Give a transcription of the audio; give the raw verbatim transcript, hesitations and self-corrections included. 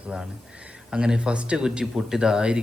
അങ്ങനെ ഫസ്റ്റ് കുറ്റി പൊട്ടിതായിരിക്കും.